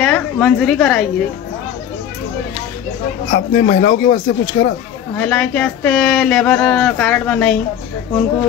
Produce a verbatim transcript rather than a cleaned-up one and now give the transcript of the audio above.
मंजूरी कराई गई। आपने महिलाओं के वास्ते कुछ करा? महिलाएं के वास्ते लेबर कार्ड बनाई उनको।